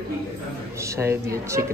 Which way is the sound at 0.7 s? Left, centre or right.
Centre.